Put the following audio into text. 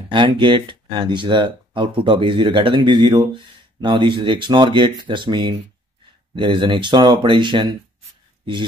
AND gate, and this is the output of A0 greater than B0. Now this is XNOR gate, that's mean there is an XNOR operation. This